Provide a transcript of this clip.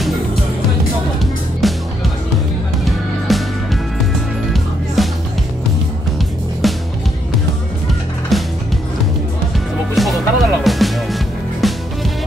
먹고 싶어서 따라달라고 하거든요.